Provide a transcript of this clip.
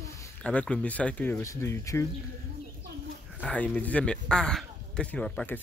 Avec le message que j'ai reçu de YouTube, ah, il me disait, mais ah, qu'est-ce qui ne va pas, qu'est-ce